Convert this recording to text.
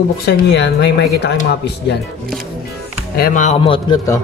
Bubuksan nyo yan, may makikita kayong mga fish dyan. Ayan mga kamotlot, oh.